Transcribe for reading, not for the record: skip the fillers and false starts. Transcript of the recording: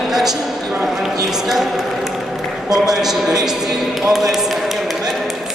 Ткачук, Івано-Франківська. По першій доріжці Олеся Келемет.